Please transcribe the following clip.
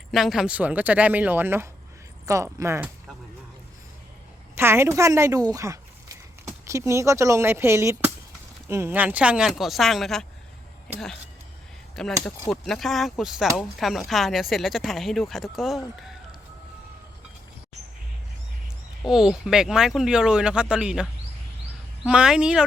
นั่งทำสวนก็จะได้ไม่ร้อนเนาะ ก็มา ถ่ายให้ทุกท่านได้ดูค่ะ คลิปนี้ก็จะลงใน playlist งานช่างงานก่อสร้างนะคะ นี่ค่ะ กำลังจะขุดนะคะ ขุดเสาทำหลังคาเดี๋ยวเสร็จแล้วจะถ่ายให้ดูค่ะทุกคน โอ้แบกไม้คนเดียวเลยนะคะตะลีนะ ไม้นี้เรา